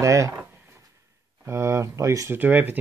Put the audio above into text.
There. I used to do everything.